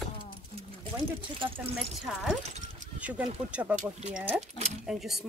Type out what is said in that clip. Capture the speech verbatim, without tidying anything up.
When you take out the metal, you can put tobacco here and you smoke.